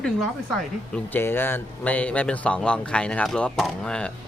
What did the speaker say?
ดึงล้อไปใส่ดิ ลุงเจก็ไม่เป็นสองรองใครนะครับหรือว่าป๋องอะ